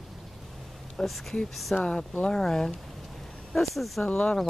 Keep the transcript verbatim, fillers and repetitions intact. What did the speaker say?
This keeps uh, blurring. This is a little